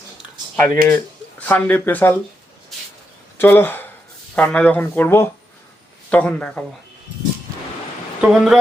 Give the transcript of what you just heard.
আজকে Sunday special. চলো রান্না যখন করব তখন দেখাবো। তো বন্ধুরা।